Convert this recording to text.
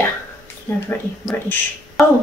Yeah, ready, ready. Oh.